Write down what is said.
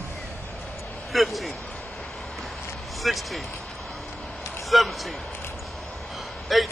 15, 16, 17, 18.